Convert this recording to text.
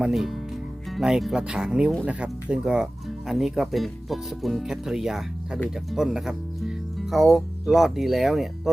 มาหนีบ ในกระถางนิ้วนะครับ ซึ่งก็อันนี้ก็เป็นพวกสกุลแคทริยา ถ้าดูจากต้นนะครับ เขารอดดีแล้วเนี่ยต้น